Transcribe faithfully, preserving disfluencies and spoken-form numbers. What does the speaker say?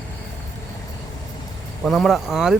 അപ്പോൾ നമ്മുടെ ആദ്യ.